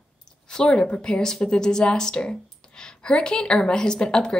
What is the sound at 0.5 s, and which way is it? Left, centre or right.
Speech, centre.